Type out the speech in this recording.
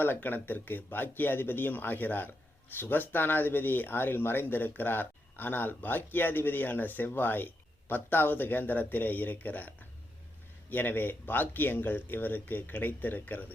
லக்கணத்திற்கு பாக்கியாதிபதியும் ஆகிறார். சுகஸ்தானாதிபதி 6இல் மறைந்திருக்கிறார். ஆனால் பாக்கியாதிபதியான செவ்வாய் 10வது கேந்திரத்திலே இருக்கிறார். எனவே பாக்கியங்கள் இவருக்கு கிடைத்திருக்கிறது.